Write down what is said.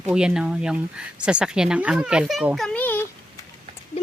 Po yan, no, yung sasakyan ng uncle ko. Kami.